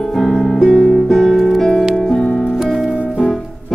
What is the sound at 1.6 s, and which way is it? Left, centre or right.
Music, centre.